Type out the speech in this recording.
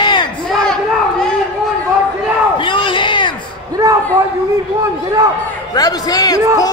Hands. You gotta get out. You need one, bud. Get out. Feel his hands. Get out, bud. You need one. Get up. Grab his hands. Pull.